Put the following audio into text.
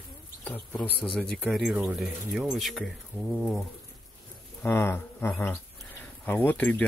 Так просто задекорировали елочкой. О, ага. А вот, ребята.